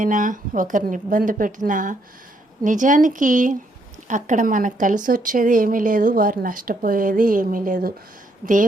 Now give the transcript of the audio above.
ఒకరిని ఇబ్బంది పెట్టినా నిజానికి అక్కడ మనకు కలిసి వచ్చేది ఏమీ లేదు, వారు నష్టపోయేది ఏమీ లేదు.